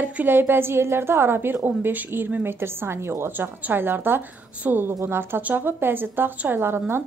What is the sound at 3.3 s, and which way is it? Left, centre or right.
A woman's voice, right.